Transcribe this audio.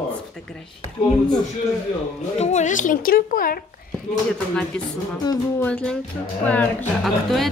Сфотографировать. Тоже Linkin Park. Где тут написано? Вот, Linkin Park. А кто это?